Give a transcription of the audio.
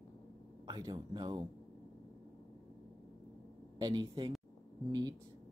I don't know. Anything? Meat?